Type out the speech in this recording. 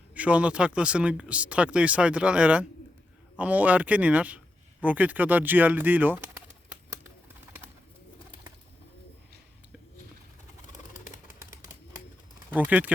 Şu anda taklayı saydıran Eren. Ama o erken iner. Roket kadar ciğerli değil o. Roket.